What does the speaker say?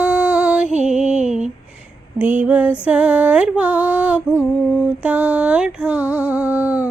नाही, देव सर्वा भूता.